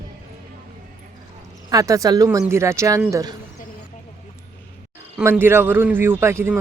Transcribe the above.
आता चाललो मंदिराच्या अंदर. मंदिरावरून व्ह्यू पहा किती.